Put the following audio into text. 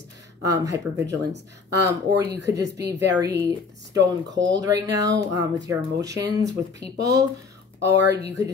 Hypervigilance. Or you could just be very stone cold right now with your emotions, with people, or you could